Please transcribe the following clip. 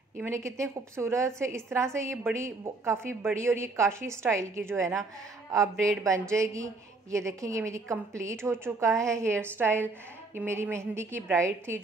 ये मैंने कितने खूबसूरत से इस तरह से ये बड़ी, काफ़ी बड़ी और ये काशी स्टाइल की जो है ना ब्रेड बन जाएगी। ये देखें, ये मेरी कंप्लीट हो चुका है हेयर स्टाइल। ये मेरी मेहंदी की ब्राइड थी।